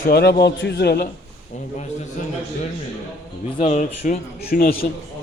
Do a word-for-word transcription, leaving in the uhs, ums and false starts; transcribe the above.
Şu araba altı yüz lira la. Onu başlasana görmüyor. Biz de alırız şu. Şu nasıl?